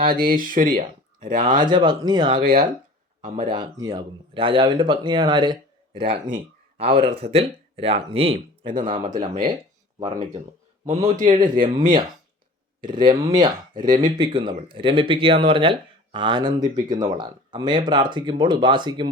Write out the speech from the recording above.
രാജേശ്വരിയാണ്. രാജപത്നിയാകയാൽ അമ്മ രാജ്ഞിയാകുന്നു. രാജാവിന്റെ പത്നിയാണ് ആര്? രാജ്ഞി. ആ ഒരർത്ഥത്തിൽ രാജ്ഞി എന്ന നാമത്തിൽ അമ്മയെ വർണ്ണിക്കുന്നു. 307 രമ്യ. രമ്യ രമിപ്പിക്കുന്നവൾ. രമിപ്പിക്കുക എന്ന് പറഞ്ഞാൽ ആനന്ദിപ്പിക്കുന്നവളാണ്. അമ്മയെ പ്രാർത്ഥിക്കുമ്പോൾ, ഉപാസിക്കുമ്പോൾ.